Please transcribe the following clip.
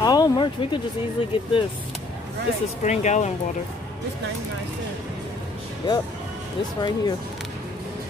All merch, we could just easily get this. Right. This is Spring Gallon water. It's 99 cents. Yep, this right here.